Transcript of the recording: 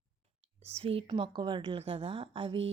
Sweet మొక్కవడలు కదా, అవి.